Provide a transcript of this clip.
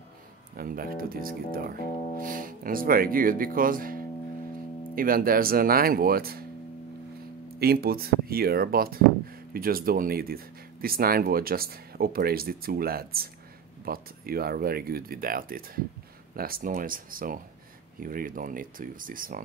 And back to this guitar. And it's very good because even there's a 9 volt input here, but you just don't need it. This 9 volt just operates the two LEDs, but you are very good without it. Less noise, so you really don't need to use this one.